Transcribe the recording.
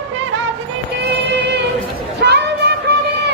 রাজনীতি।